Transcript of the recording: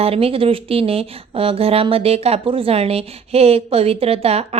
धार्मिक दृष्टीने घरामध्ये कापूर जाळणे हे एक पवित्रता.